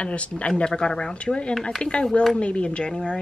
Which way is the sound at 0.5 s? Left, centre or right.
Centre.